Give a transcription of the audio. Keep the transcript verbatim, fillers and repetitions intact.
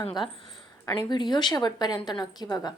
सांगा आणि व्हिडिओ शेवटपर्यंत नक्की बघा.